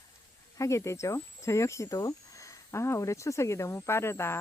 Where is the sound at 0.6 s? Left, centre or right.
Left.